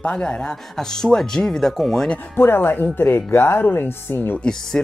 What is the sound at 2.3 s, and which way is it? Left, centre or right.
Speech, left.